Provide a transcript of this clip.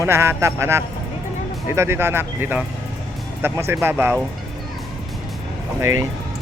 Muna ha, tap anak. Dito, dito anak, dito. Tap mo sa ibabaw. Okay.